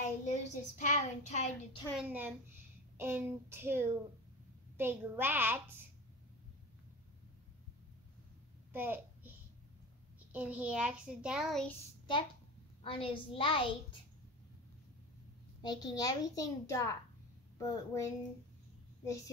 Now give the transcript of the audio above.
Lose his power and tried to turn them into big rats, and he accidentally stepped on his light, making everything dark. But when the